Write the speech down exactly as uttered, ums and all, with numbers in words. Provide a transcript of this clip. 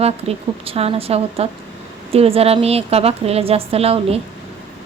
भाकरी खूप छान अशा होतात. तीळ जरा मी एका भाकरीला जास्त लावले.